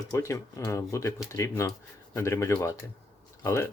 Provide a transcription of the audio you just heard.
Потім буде потрібно дремелювати. Але